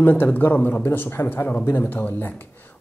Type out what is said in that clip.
ما انت بتجرب من ربنا سبحانه وتعالى ربنا متولاك.